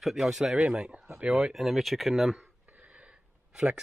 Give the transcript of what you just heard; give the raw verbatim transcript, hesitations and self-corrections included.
Put the isolator here, mate. That'd be all right. And then Richard can um, flex.